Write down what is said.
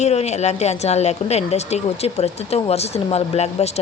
Heroine ఎలాంటి అంచనాలు లేకుండా ఇండస్ట్రీకి వచ్చి ప్రస్తుతం వరుస సినిమాలు బ్లాక్ బస్టర్.